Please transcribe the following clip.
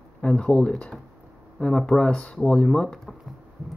and hold it. And I press volume up.